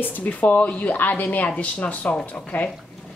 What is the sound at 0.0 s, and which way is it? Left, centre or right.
Speech, left.